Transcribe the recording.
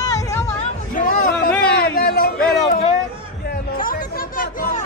Pero.